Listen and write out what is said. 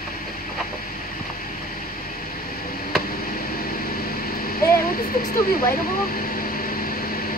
Hey, would this thing still be lightable?